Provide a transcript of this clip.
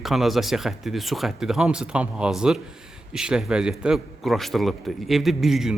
Kanalizasiya xəttidir, su xəttidir, hamısı tam hazır, işlək vəziyyətdə quraşdırılıbdır. Evdə bir gün.